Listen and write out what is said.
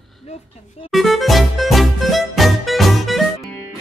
Левкин.